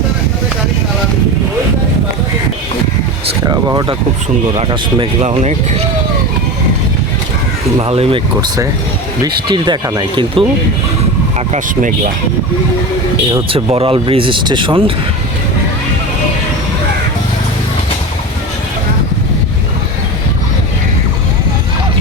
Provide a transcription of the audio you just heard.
আজকে আবহাওয়াটা খুব সুন্দর, আকাশ মেঘলা, অনেক ভালোই মেঘ করছে, বৃষ্টির দেখা নাই কিন্তু আকাশ মেঘলা। এই হচ্ছে বড়াল ব্রিজ স্টেশন।